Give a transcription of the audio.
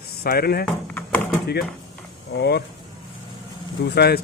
Siren है, ठीक है, और दूसरा है।